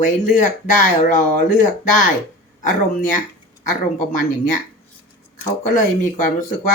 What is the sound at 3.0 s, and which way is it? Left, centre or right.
Speech, left.